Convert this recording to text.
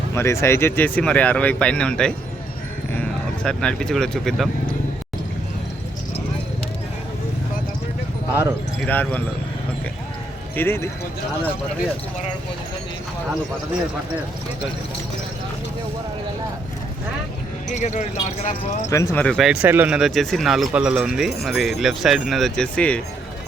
మరి సైజ్ వచ్చేసి మరి 60 పైనే ఉంటాయి. ఒకసారి నడిపించి కూడా చూపిద్దాం. 6. ఇది 6 పళ్ళు. ఓకే, ఇది ఓకే. ఫ్రెండ్స్, మరి రైట్ సైడ్లో ఉన్నది వచ్చేసి 4 పళ్ళలో ఉంది. మరి లెఫ్ట్ సైడ్ ఉన్నది వచ్చేసి.